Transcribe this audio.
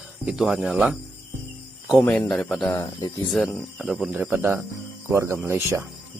Itu hanyalah komen daripada netizen ataupun daripada keluarga Malaysia.